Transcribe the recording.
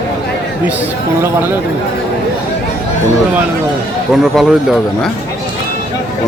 20-15 বাড়ালে দেবো। 15 15 পার হলে দেওয়া যায় না?